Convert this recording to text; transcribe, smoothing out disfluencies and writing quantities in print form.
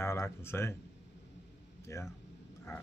All I can say. Yeah.